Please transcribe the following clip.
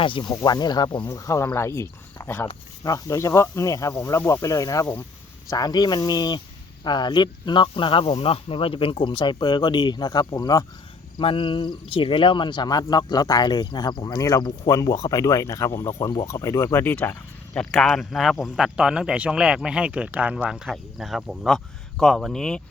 15-16 วันนี่แหละครับผมเข้าทำลายอีกนะครับเนาะโดยเฉพาะเนี่ยครับผมเราบวกไปเลยนะครับผมสารที่มันมี ฤทธิ์น็อกนะครับผมเนาะไม่ว่าจะเป็นกลุ่มไซเปอร์ก็ดีนะครับผมเนาะ มันฉีดไปแล้วมันสามารถน็อกแล้วตายเลยนะครับผมอันนี้เราควรบวกเข้าไปด้วยนะครับผมเราควรบวกเข้าไปด้วยเพื่อที่จะจัดการนะครับผมตัดตอนตั้งแต่ช่วงแรกไม่ให้เกิดการวางไข่นะครับผมเนาะก็วันนี้